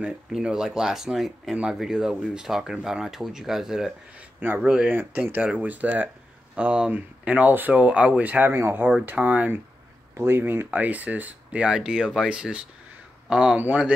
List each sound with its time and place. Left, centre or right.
0.0 s speech: centre
4.2 s speech: right
4.6 s speech: centre
4.9 s speech: right
8.5 s speech: right; by 13.6 s centre
13.6 s speech: right